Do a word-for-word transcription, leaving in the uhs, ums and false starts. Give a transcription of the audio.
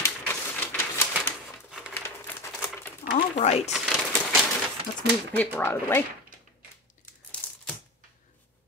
All right, let's move the paper out of the way.